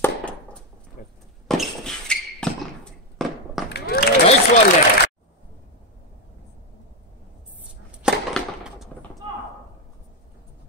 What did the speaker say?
Nice one there.